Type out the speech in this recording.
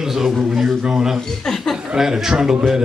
Over when you were growing up. But I had a trundle bed.